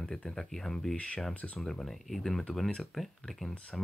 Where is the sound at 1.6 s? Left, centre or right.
Centre.